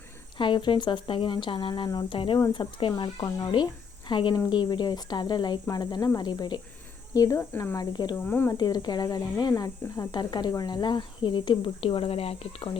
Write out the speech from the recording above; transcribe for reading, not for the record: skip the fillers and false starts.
ಹಾಗೆ ಫ್ರೆಂಡ್ಸ್, ಹೊಸದಾಗಿ ನನ್ನ ಚಾನಲ್ನ ನೋಡ್ತಾ ಇದ್ದರೆ ಒಂದು ಸಬ್ಸ್ಕ್ರೈಬ್ ಮಾಡ್ಕೊಂಡು ನೋಡಿ. ಹಾಗೆ ನಿಮಗೆ ಈ ವಿಡಿಯೋ ಇಷ್ಟ ಆದರೆ ಲೈಕ್ ಮಾಡೋದನ್ನು ಮರಿಬೇಡಿ. ಇದು ನಮ್ಮ ಅಡುಗೆ ರೂಮು ಮತ್ತು ಇದ್ರ ಕೆಳಗಡೆನೇ ನಾನು ತರಕಾರಿಗಳನ್ನೆಲ್ಲ ಈ ರೀತಿ ಬುಟ್ಟಿ ಒಳಗಡೆ ಹಾಕಿಟ್ಕೊಂಡಿದ್ದೀನಿ.